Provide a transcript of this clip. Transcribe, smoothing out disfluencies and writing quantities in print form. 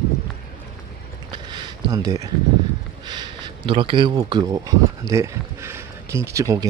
なんで、ドラクエウォークで、近畿地方限